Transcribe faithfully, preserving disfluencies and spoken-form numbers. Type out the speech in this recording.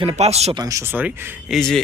এখানে পাঁচ শতাংশ, সরি, এই যে।